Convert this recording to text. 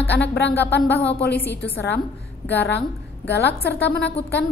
Anak-anak beranggapan bahwa polisi itu seram, garang, galak, serta menakutkan.